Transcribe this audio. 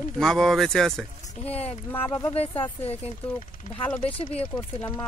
মা বাবা বেঁচে আছে? হ্যাঁ, মা বাবা বেঁচে আছে, কিন্তু ভালোবেসে বিয়ে করছিলাম। মা।